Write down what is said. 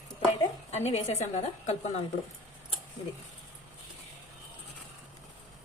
ఇప్పుడైతే అన్నీ వేసేసాం కదా, కలుపుకుందాం ఇప్పుడు ఇది.